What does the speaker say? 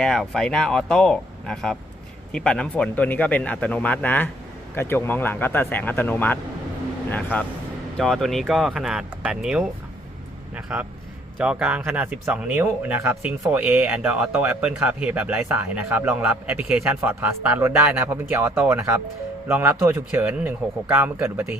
ก้ว ไฟหน้าออโต้นะครับ ที่ปัดน้ำฝนตัวนี้ก็เป็นอัตโนมัตินะ กระจกมองหลังก็ตัดแสงอัตโนมัติ นะครับ จอตัวนี้ก็ขนาด 8 นิ้ว นะครับ จอกลางขนาด 12 นิ้วนะครับ Sync 4A Android Auto Apple CarPlay แบบไร้สายนะครับ รองรับแอปพลิเคชัน Ford Pass สตาร์ทรถได้นะ เพราะเป็นเกียร์ออโต้นะครับ รองรับโทรฉุกเฉิน 1669 เมื่อเกิดอุบัติ